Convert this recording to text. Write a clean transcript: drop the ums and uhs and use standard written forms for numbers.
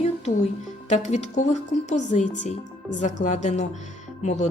Туй та квіткових композицій, закладено молодий.